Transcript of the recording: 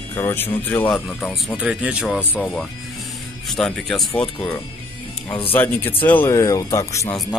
Короче, внутри ладно, там смотреть нечего особо. Штампик я сфоткаю. Задники целые, вот так уж на